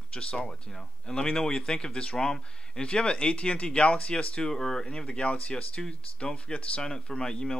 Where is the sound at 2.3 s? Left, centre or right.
Centre.